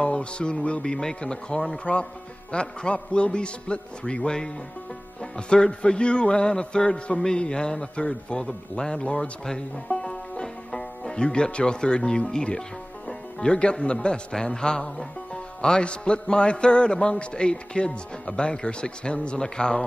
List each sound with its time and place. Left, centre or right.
0.0 s a man's voice: left
0.9 s music: centre
2.5 s a man's voice: centre
5.2 s music: centre
15.6 s a man's voice: centre